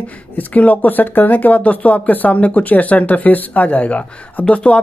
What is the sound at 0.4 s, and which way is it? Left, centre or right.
Speech, left.